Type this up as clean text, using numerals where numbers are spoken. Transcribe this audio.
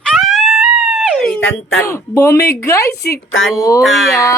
Ay, tantan. Bumigay si Tantan. Kuya.